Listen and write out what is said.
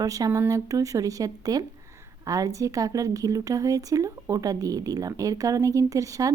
সামান্য একটু সরিষার তেল আর যে কাঁকড়ার ঘিলুটা হয়েছিল ওটা দিয়ে দিলাম। এর কারণে কিন্তু এর স্বাদ।